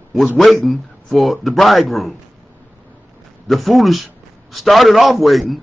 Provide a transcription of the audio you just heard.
was waiting for the bridegroom. The foolish started off waiting,